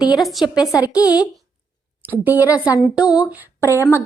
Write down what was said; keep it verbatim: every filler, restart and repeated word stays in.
ధీరజ్ చెప్పేసరికి ధీరజ్ అంటూ ప్రేమ.